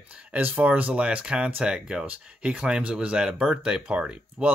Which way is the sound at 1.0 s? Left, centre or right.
Centre.